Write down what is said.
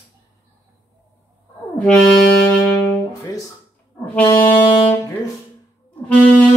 This. This.